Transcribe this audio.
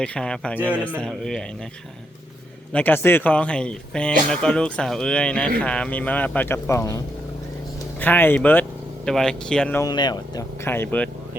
ค่ะ ฝากเงินให้สาวเอื้อยนะคะ แล้วก็ซื้อของให้แฟนแล้วก็ลูกสาวเอื้อยนะคะ มีมาม่าปลากระป๋อง ไข่เบิด แต่ว่าเขียนลงแล้ว แต่ไข่เบิดพี่